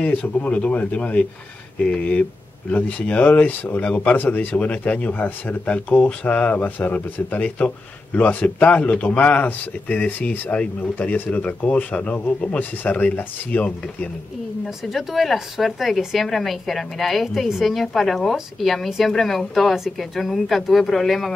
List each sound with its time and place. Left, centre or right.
0.0 s speech: left
4.6 s speech: left
10.5 s speech: left
11.0 s speech: left
14.9 s a woman's voice: centre